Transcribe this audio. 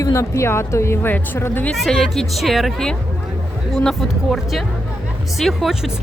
На п'ятої вечора. Дивіться, які черги на фудкорті. Всі хочуть.